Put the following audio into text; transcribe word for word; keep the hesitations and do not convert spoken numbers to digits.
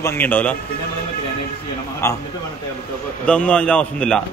ഭംഗിയുണ്ടാവില്ല. പിന്നെ നമ്മൾ ഗ്രാനൈറ്റ് ചെയ്യണം. ആ. എന്നിട്ട് വേണം ടേബിൾ ടോപ്പ്. ഇതൊന്നും അതിന്റെ ആവശ്യമൊന്നുമില്ല.